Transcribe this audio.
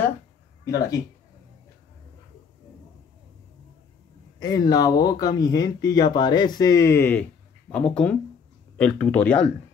Mírala aquí. En la boca, mi gente, y aparece. Vamos con el tutorial.